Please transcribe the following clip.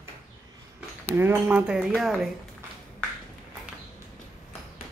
Miren los materiales.